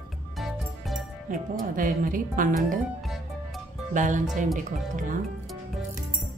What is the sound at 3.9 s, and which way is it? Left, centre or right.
A woman's voice, right.